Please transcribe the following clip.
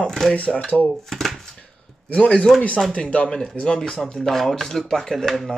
Can't place it at all. It's gonna be something dumb, innit? It's gonna be something dumb. I'll just look back at the end now.